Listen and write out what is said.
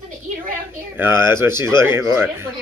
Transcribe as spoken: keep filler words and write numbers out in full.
To eat around here. Uh, that's what she's looking for.